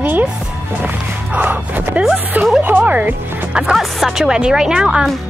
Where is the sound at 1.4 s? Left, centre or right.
Right.